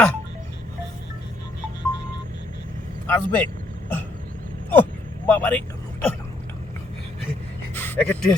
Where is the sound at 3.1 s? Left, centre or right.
Centre.